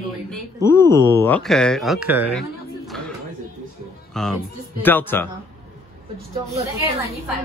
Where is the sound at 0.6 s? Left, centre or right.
Centre.